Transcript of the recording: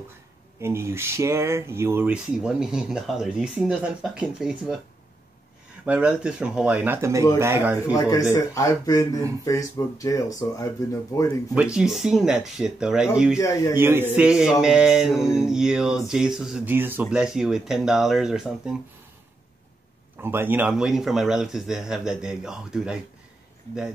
And you share, you will receive $1 million. You seen those on fucking Facebook? My relatives from Hawaii, not to make Look, bag on people. Like I said, I've been in Facebook jail, so I've been avoiding Facebook. But you've seen that shit though, right? Oh, yeah. You say amen, Jesus will bless you with $10 or something. But you know, I'm waiting for my relatives to have that day. Oh, dude, that.